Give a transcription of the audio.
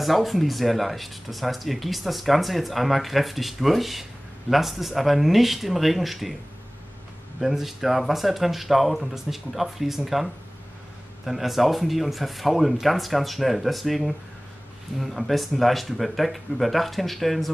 Saufen die sehr leicht. Das heißt, ihr gießt das Ganze jetzt einmal kräftig durch, lasst es aber nicht im Regen stehen. Wenn sich da Wasser drin staut und das nicht gut abfließen kann, dann ersaufen die und verfaulen ganz, ganz schnell. Deswegen am besten leicht überdacht hinstellen.